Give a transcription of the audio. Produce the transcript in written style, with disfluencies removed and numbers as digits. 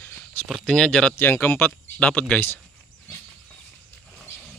Sepertinya jerat yang keempat dapat guys.